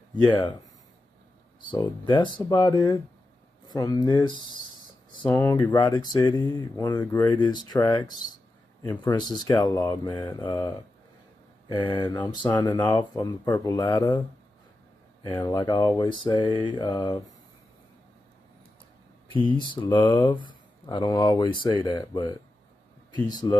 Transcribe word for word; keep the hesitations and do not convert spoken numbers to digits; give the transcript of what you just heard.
Yeah. So that's about it from this song, Erotic City, one of the greatest tracks in Prince's catalog, man. Uh, and I'm signing off on the Purple Ladder. And like I always say, uh, peace, love. I don't always say that, but peace, love.